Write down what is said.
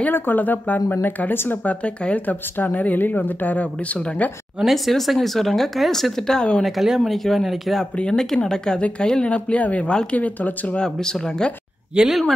கயலை கொல்ல தான் பிளான் பண்ண, கடைசியில் பார்த்தா கயல் தப்பிச்சிட்டாரு, எழில் வந்துட்டாரு அப்படின்னு சொல்கிறாங்க. உடனே சிவசங்கரி சொல்கிறாங்க, கயல் செத்துட்டா அவன் உன்னை கல்யாணம் பண்ணிக்கிறான்னு நினைக்கிறேன், அப்படி என்னைக்கு நடக்காது, கயல் நினப்புலேயே அவன் வாழ்க்கையவே தொலைச்சிருவா அப்படின்னு சொல்கிறாங்க. எழில்.